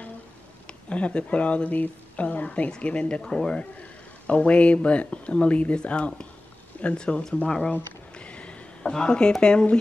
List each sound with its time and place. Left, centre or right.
0.7 s speech: left
8.1 s a sound: left
9.4 s speech: centre